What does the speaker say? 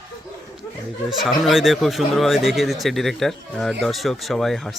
এদিকে সামনে ওই খুব সুন্দরভাবে দেখিয়ে দিচ্ছে ডিরেক্টর, আর দর্শক সবাই হাসছে।